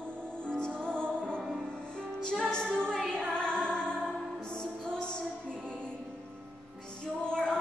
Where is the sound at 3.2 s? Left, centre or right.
Centre.